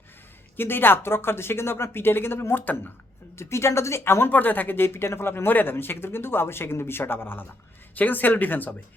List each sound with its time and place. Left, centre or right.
0.5 s speech: left
3.3 s speech: left